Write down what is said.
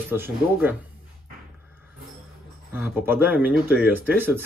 Достаточно долго. Попадаем в меню ТС. ТС — это